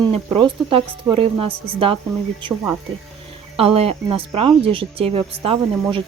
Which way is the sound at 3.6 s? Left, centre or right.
Centre.